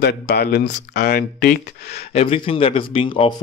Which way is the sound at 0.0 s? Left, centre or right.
Left.